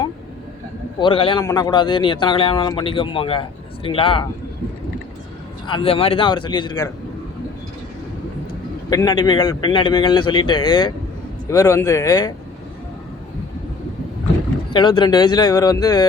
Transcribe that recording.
ஒரு கல்யாணம் பண்ணக்கூடாது, நீ எத்தனை கல்யாணம் வேணாலும் பண்ணிக்கோம்பாங்க, சரிங்களா? அந்த மாதிரி தான் அவர் சொல்லி வச்சுருக்காரு. பெண் அடிமைகள் பெண் அடிமைகள்னு சொல்லிட்டு இவர் வந்து 72 வயசில் இவர் வந்து.